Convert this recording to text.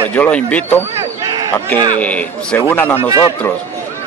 Yo los invito a que se unan a nosotros.